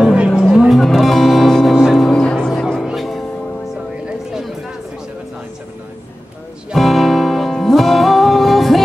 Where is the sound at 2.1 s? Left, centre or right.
Centre.